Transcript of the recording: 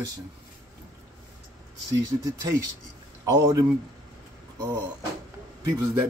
Listen, season to taste. All them people that